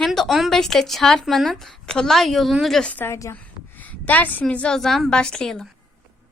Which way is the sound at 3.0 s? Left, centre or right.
Left.